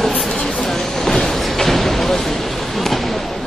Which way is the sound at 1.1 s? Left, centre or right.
Centre.